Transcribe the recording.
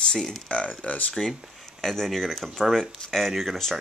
screen, and then you're going to confirm it, and you're going to start.